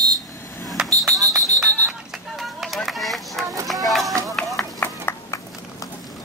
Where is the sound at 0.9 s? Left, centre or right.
Centre.